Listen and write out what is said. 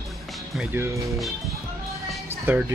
Medyo sturdy.